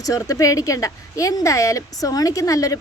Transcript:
ചോർത്ത് പേടിക്കണ്ട. എന്തായാലും സോണിക്ക് നല്ലൊരു